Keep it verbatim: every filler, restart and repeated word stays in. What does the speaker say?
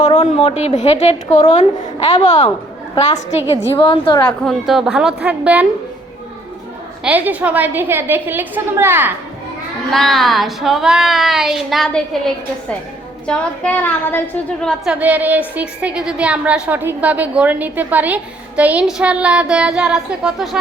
করুন, মোটিভেটেড করুন এবং ক্লাসটিকে জীবন্ত রাখুন। তো ভালো থাকবেন। এই যে সবাই দেখে দেখে লিখছো তোমরা? না, সবাই না দেখে লিখতেছে। চমৎকার। আমাদের ছোট ছোট বাচ্চাদের এই সিক্স থেকে যদি আমরা সঠিকভাবে গড়ে নিতে পারি, তো ইনশাল্লাহ দুই হাজার আজকে কত সাল?